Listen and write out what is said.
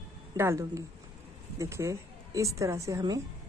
डाल दूंगी। देखिए इस तरह से हमें।